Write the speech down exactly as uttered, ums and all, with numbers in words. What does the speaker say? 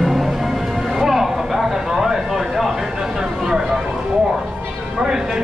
Welcome back as the ride slowing down here, this service right back over four. Train.